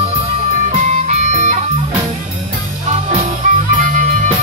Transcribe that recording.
(no speech)